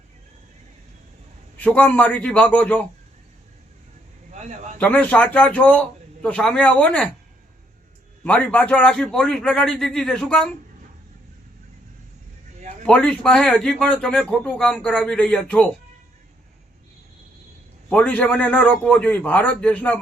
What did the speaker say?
શું કામ મારીથી ભાગો છો? તમે સાચા છો તો સામે આવો ને. મારી પાછળ આખી પોલીસ લગાડી દીધી છે, શું કામ? પોલીસ પાસે હજી પણ તમે ખોટું કામ કરાવી રહ્યા છો. પોલીસે મને ન રોકવો જોઈએ. ભારત દેશના.